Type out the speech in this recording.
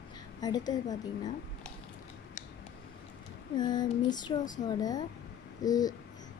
அடுத்தது பார்த்திங்கன்னா மிஸ்ரோஸோட.